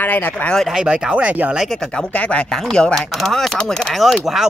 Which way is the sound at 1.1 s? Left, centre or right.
Right.